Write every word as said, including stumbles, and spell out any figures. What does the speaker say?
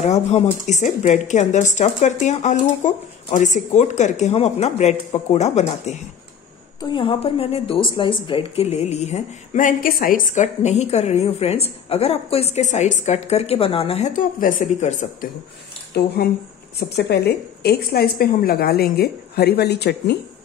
और अब हम अब इसे ब्रेड के अंदर स्टफ करते हैं आलूओं को और इसे कोट करके हम अपना ब्रेड पकोड़ा बनाते हैं। तो यहाँ पर मैंने दो स्लाइस ब्रेड के ले ली हैं। मैं इनके साइड्स कट नहीं कर रही हूँ फ्रेंड्स। अगर आपको इसके साइड्स कट करके बनाना है तो आप वैसे भी कर सकते हो। तो हम सबसे पहले एक स्लाइस पे हम लगा लेंगे हरी वाली चटनी।